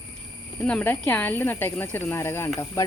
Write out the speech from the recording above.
ഇത് നമ്മുടെ ക്യാനിൽ നട്ടേക്കുന്ന ചെറുനാരകമാണ് കേട്ടോ.